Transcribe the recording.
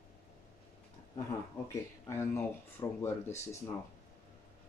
Okay, I know from where this is now.